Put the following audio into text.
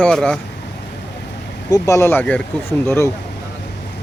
খুব ভালো লাগে, খুব সুন্দরও।